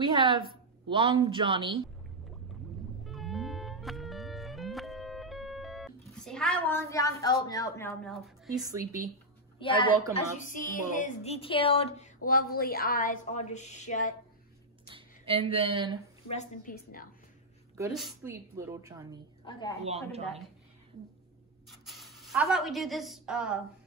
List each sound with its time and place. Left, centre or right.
0.0 s a woman's voice: centre
3.1 s music: centre
7.4 s speech: centre
8.7 s a woman's voice: centre
9.6 s a woman's voice: centre
12.3 s a woman's voice: left
14.9 s speech: centre
16.3 s a woman's voice: left
17.7 s a woman's voice: centre
21.6 s speech: centre